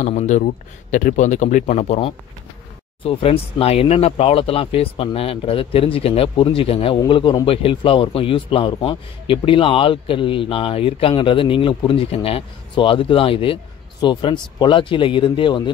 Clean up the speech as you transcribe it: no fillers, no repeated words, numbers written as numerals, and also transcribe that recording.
நம்ம வந்து ரூட் இந்த ட்ரிப்பை வந்து கம்ப்ளீட் பண்ண போகிறோம். ஸோ ஃப்ரெண்ட்ஸ், நான் என்னென்ன ப்ராப்ளத்தெல்லாம் ஃபேஸ் பண்ணேன்றதை தெரிஞ்சுக்கங்க, புரிஞ்சுக்கங்க. உங்களுக்கும் ரொம்ப ஹெல்ப்ஃபுல்லாகவும் இருக்கும், யூஸ்ஃபுல்லாகவும் இருக்கும். எப்படிலாம் ஆட்கள் நான் இருக்காங்கன்றதை நீங்களும் புரிஞ்சுக்கங்க. ஸோ அதுக்கு தான் இது. ஸோ ஃப்ரெண்ட்ஸ், பொள்ளாச்சியில் இருந்தே வந்து